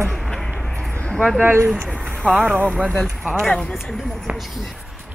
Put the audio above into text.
Guadalfaro, Guadalfaro.